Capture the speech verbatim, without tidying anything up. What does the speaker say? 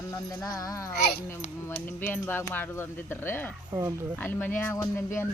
ಒಂದೊಂದು ದಿನ ನಿಮ್ಮ ನಿಂಬೆ ಹಣ್ಣು ಬಾಗ್ ಮಾಡೋದು ಅಂದಿದ್ರು. ಹ್ಞೂ ರೀ. ಅಲ್ಲಿ ಮನ್ಯಾಗ ಒಂದು ನಿಂಬೆ ಹಣ್ಣು.